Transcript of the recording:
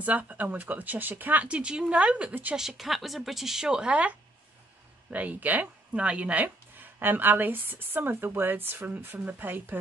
Up, and we've got the Cheshire Cat. Did you know that the Cheshire Cat was a British Shorthair? There you go. Now you know. Alice, some of the words from the paper.